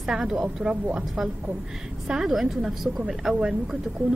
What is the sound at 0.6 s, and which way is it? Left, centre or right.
Speech, right.